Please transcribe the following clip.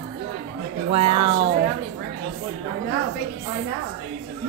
Wow. I know. I know.